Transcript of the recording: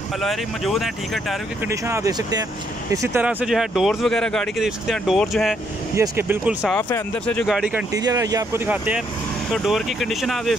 Alloy मौजूद हैं, ठीक है। टायरों की कंडीशन आप देख सकते हैं। इसी तरह से जो है डोर्स वगैरह गाड़ी के देख सकते हैं। डोर जो है ये इसके बिल्कुल साफ़ है। अंदर से जो गाड़ी का इंटीरियर है ये आपको दिखाते हैं। तो डोर की कंडीशन आप देख।